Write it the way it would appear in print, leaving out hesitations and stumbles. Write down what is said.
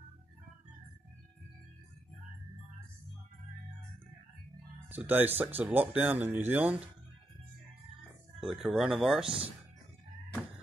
So day 6 of lockdown in New Zealand for the coronavirus.